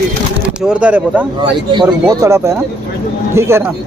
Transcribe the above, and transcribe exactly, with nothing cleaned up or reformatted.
जोरदार है बहुत, हाँ? और बहुत तड़प है ना? ठीक है ना?